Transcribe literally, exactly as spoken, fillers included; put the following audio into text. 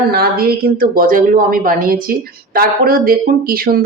না দিয়ে কিন্তু গজাগুলো আমি বানিয়েছি, তারপরেও দেখুন কি সুন্দর।